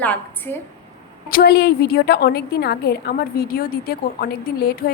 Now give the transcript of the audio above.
লাগছে। অ্যাকচুয়ালি এই ভিডিওটা অনেক দিন আগের, আমার ভিডিও দিতে অনেক দিন লেট হয়ে।